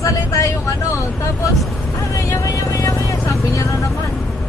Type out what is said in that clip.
Salita yung ano. Tapos, ano, yama, yama, yama, yama, sabi niya na naman.